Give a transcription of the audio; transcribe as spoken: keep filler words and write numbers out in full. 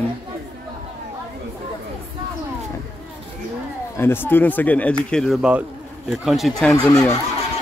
And the students are getting educated about their country, Tanzania.